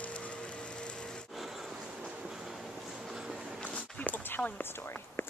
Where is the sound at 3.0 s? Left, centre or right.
Centre.